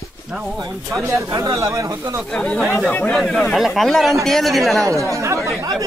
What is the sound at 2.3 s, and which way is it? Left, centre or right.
A man's voice, centre.